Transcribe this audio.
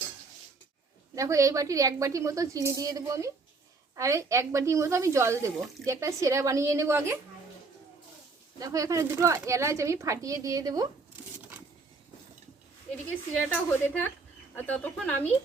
দেখো এই বাটির এক বাটি মতো চিনি দিয়ে দেবো আমি, আর এক বাটির মতো আমি জল দেবো। দিয়ে একটা সেরা বানিয়ে নেবো আগে। দেখো এখানে দুটো এলাচ আমি ফাটিয়ে দিয়ে দেবো। এদিকে শিরাটাও হতে থাক, আর ততক্ষণ আমি